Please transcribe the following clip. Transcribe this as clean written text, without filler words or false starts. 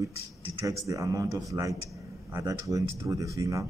It detects the amount of light that went through the finger.